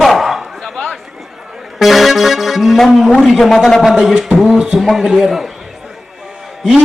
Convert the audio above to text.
ನಮ್ಮೂರಿಗೆ ಮೊದಲ ಬಂದ ಎಷ್ಟು ಸುಮಂಗಲಿಯರು. ಈ.